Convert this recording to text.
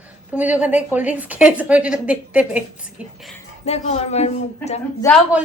তুমি যে ওখান থেকে কোল্ড ড্রিঙ্কস খেয়েছো, আমি সেটা দেখতে পেয়েছি। দেখো আমার মায়ের মুখটা। যাও।